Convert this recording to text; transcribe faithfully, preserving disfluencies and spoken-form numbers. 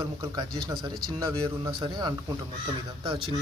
ముక్కలు కట్ చేసినా సరే చిన్న వేరున్నా సరే అంటుకుంటాం మొత్తం ఇదంతా చిన్న.